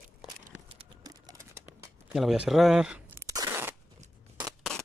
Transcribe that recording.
Ya la voy a cerrar.